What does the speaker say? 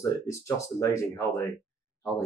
It's just amazing how they